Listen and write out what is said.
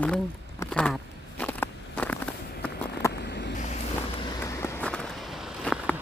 เบิ่งอากาศ